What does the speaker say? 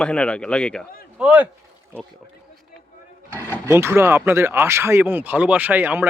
महीना लगेगा। ওকে ওকে। বন্ধুরা, আপনাদের আশায় এবং ভালোবাসায় আমরা।